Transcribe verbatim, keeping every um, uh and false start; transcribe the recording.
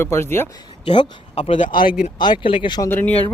পাশ দিয়া। যাই হোক, আপনাদের আরেকদিন আরেকটা লেকের সন্ধানে নিয়ে আসবো।